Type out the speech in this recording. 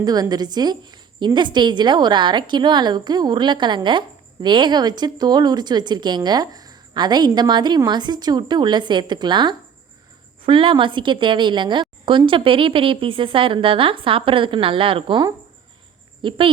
வந்துருச்சு. இந்த ஸ்டேஜில் ஒரு 1/2 கிலோ அளவுக்கு உருளைக்கிழங்க வேக வச்சு தோல் உரித்து வச்சுருக்கேங்க. அதை இந்த மாதிரி மசிச்சு விட்டு உள்ளே சேர்த்துக்கலாம். ஃபுல்லாக மசிக்க தேவையில்லைங்க. கொஞ்சம் பெரிய பெரிய பீசஸாக இருந்தால் தான் சாப்பிட்றதுக்கு நல்லாயிருக்கும். இப்போ.